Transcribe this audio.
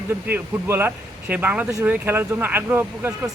একজন ফুটবলার, সে বাংলাদেশের হয়ে খেলার জন্য আগ্রহ প্রকাশ করছে।